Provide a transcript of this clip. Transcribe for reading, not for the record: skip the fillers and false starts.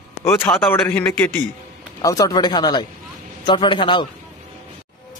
ओ छाता ओढेर हिँड्ने केटी, आऊ चटपटे खानालाई, चटपटे खाना आऊ।